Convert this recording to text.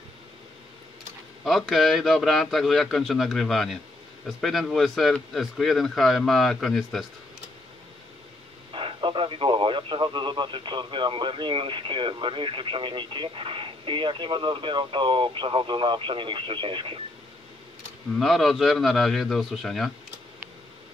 Okej, dobra, także ja kończę nagrywanie. SP1WSR, SQ1 HMA, koniec testu. No prawidłowo, ja przechodzę zobaczyć, czy odbieram berlińskie przemienniki i jak nie będę odbierał, to przechodzę na przemiennik szczeciński. No Roger, na razie, do usłyszenia.